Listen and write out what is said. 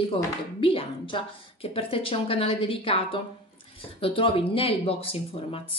Ricordo, Bilancia, che per te c'è un canale dedicato, lo trovi nel box informazioni.